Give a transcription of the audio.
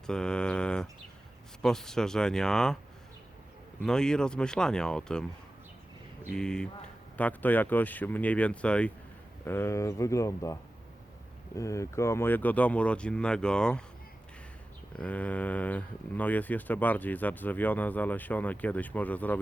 Spostrzeżenia, no i rozmyślania o tym. I tak to jakoś mniej więcej wygląda. Koło mojego domu rodzinnego no jest jeszcze bardziej zadrzewione, zalesione. Kiedyś może zrobię.